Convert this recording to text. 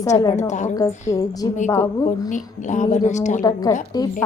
ఒక కేజీ మీకు బాబు కొన్ని లాభ నష్టాలు మీరు మూట కట్టి. కూడా ఉండే.